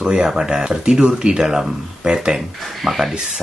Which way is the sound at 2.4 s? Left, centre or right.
Centre.